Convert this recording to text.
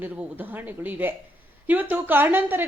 ಉದಾಹರಣೆಗಳು ಇವೆ. ಇವತ್ತು ಕಾರಣಾಂತರ.